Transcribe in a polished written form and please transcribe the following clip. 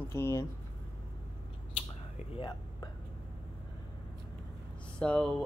Again. Yep. So,